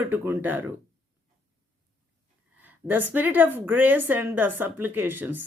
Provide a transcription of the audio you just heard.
పోగొట్టుకుంటారు. The spirit of grace and the supplications.